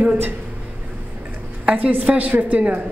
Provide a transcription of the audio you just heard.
At his Festschrift dinner